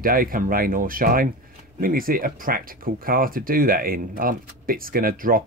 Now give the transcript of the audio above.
day, come rain or shine. I mean, is it a practical car to do that in? Aren't bits going to drop